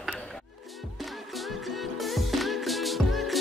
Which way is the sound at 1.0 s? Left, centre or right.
Centre.